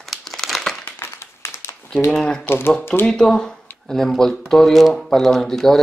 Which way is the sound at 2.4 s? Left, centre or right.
Left.